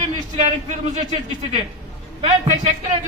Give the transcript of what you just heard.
Tüm işçilerin kırmızı çizgisidir. Ben teşekkür ediyorum.